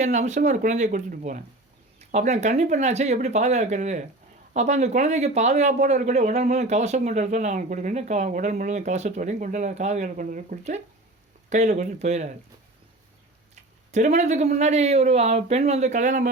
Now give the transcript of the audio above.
என் அம்சமாக ஒரு குழந்தையை கொடுத்துட்டு போகிறேன். அப்படி நான் கன்னி பெண்ணாச்சே எப்படி பாதுகாக்கிறது? அப்போ அந்த குழந்தைக்கு பாதுகாப்போடு இருக்கக்கூடிய உடல் முழுவதும் கவசம் கொண்டு நான் கொடுக்கணும்னு உடல் முழுவதும் கவசத்தோடையும் கொண்டு காதுகளை கொண்டு கொடுத்து கையில் கொடுத்துட்டு போயிடாரு. திருமணத்துக்கு முன்னாடி ஒரு பெண் வந்து கல்யாணம்.